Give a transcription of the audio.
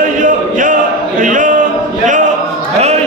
Yo, yo, yo, yo.